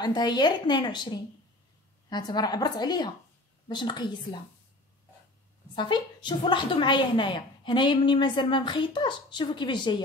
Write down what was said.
عندها هي 22. هانتوما راه عبرت عليها باش نقيس لها. صافي شوفوا لاحظوا معايا هنايا مني مازال ما مخيطاش، شوفوا كيفاش جاية.